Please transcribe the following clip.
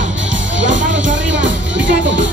Las manos arriba, Ricardo.